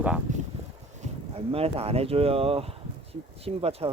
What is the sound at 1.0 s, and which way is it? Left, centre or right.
Speech, right.